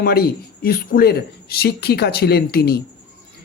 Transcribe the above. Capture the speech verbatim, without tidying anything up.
Primary স্কুলের শিক্ষিকা ছিলেন তিনি।